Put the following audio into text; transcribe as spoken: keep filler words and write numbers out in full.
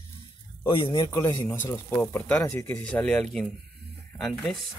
Hoy es miércoles y no se los puedo apartar, así que si sale alguien antes,